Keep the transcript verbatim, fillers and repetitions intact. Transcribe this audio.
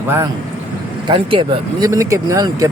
บ้าง การเก็บอะไม่ใช่ไม่ได้เก็บเงินเก็บ